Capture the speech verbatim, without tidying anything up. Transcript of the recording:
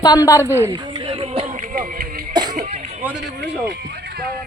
চান্দার বিল।